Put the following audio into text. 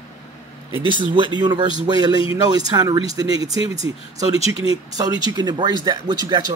And this is what the universe's way of letting you know it's time to release the negativity so that you can embrace that what you got your